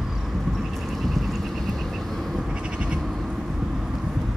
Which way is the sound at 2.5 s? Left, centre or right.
Right.